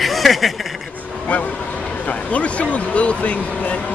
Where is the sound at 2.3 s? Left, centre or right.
Left.